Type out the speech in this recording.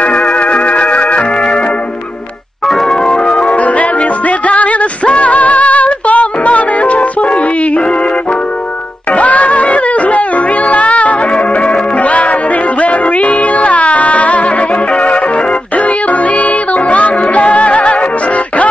Let me sit down in the sun for more than just 1 year. What is where we lie? What is where we lie? Do you believe in wonders?